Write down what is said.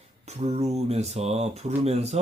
부르면서.